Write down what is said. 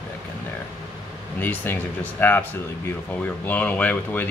Back in there. And these things are just absolutely beautiful. We were blown away with the way